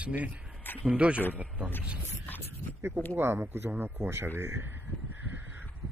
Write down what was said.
ね。運動場だったんです。で、ここが木造の校舎で。